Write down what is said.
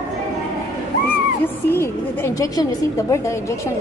You see the injection, you see the bird, the injection.